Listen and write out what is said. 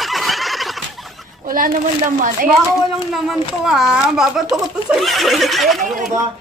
Wala naman laman. Ayan, Baka walang naman to ha. Babato ko to sa'yo. Ayan na yung Ano ba?